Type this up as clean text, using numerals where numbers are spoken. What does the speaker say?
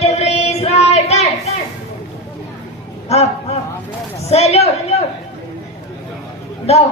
Please right hand. Up. Salute. Down.